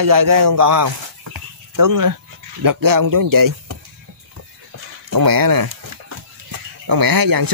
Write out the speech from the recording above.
Rồi cái con không? Tướng giật ra không chú anh chị. Con mẹ nè. Con mẹ thấy vàng.